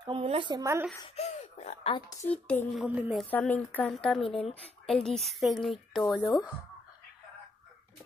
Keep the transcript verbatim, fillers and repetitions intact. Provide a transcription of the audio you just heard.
Como una semana. Aquí tengo mi mesa, me encanta, miren el diseño y todo.